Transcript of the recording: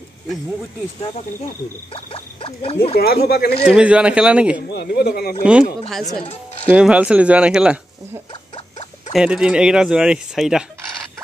তুমি যোৱা নেখেলা নেকি? ভাল ছোৱালী। তুমি ভাল ছোৱালী, যোৱা নেখেলা। ইহঁতে তিনি এইকেইটা জোৱাৰী চাৰিটা।